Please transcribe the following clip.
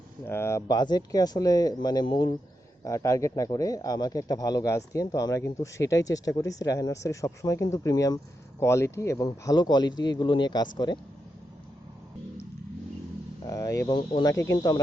বাজেটকে আসলে মানে মূল টার্গেট না করে আমাকে একটা ভালো গাছ দিন। তো আমরা কিন্তু সেটাই চেষ্টা করেছি। রায়হান নার্সারি সবসময় কিন্তু প্রিমিয়াম কোয়ালিটি এবং ভালো কোয়ালিটিগুলো নিয়ে কাজ করে। এবং ওনাকে কিন্তু আমরা